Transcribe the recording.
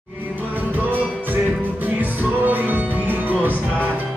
Mandou ser o que sou e o que gostar.